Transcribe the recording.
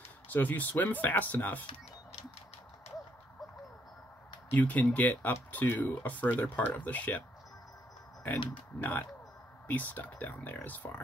So if you swim fast enough, you can get up to a further part of the ship and not be stuck down there as far.